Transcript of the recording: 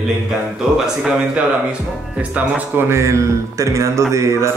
Le encantó. Básicamente ahora mismo estamos con el terminando de dar.